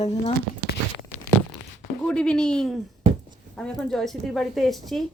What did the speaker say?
না। Good evening, আমি এখন জয়স্মৃতির বাড়িতে এসেছি।